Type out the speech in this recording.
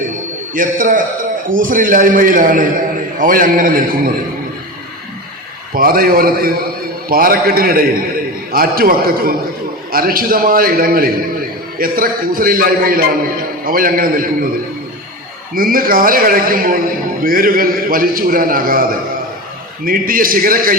എത്ര കൂസലില്ലായ്മയിലാണ് അവയങ്ങനെ നിൽക്കുന്നത്. പാതയോരത്ത്, പാറക്കെട്ടിനിടയിൽ, ആറ്റുവക്കത്ത്, അരക്ഷിതമായ ഇടങ്ങളിൽ എത്ര കൂസലില്ലായ്മയിലാണ് അവയങ്ങനെ നിൽക്കുന്നത്. നിന്ന് കാല് കഴയ്ക്കുമ്പോൾ വേരുകൾ വലിച്ചൂരാനാകാതെ നീട്ടിയ ശിഖരക്കൈ.